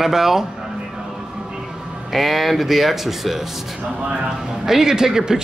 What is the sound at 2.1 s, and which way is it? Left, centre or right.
Speech, centre.